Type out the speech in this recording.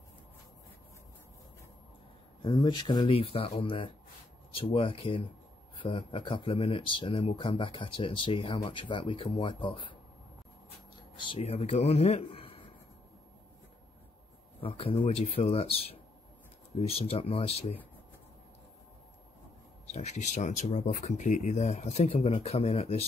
And we're just going to leave that on there to work in for a couple of minutes, and then we'll come back at it and see how much of that we can wipe off. See how we got on here. I can already feel that's loosened up nicely. It's actually starting to rub off completely there. I think I'm going to come in at this